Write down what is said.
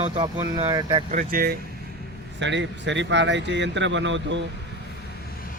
बनवतो आपण ट्रॅक्टरचे सरी पाडायचे यंत्र बनवतो.